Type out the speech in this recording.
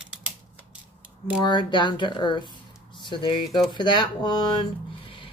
More down to earth. So there you go for that one.